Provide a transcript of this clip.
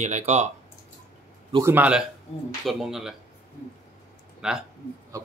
อะไรก็ลุกขึ้นมาเลย สวดมนต์กันเลย นะ